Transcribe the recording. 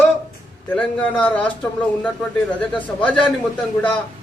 తెలంగాణ రాష్ట్రంలో ఉన్నటువంటి రజక సమాజాన్ని మొత్తం కూడా.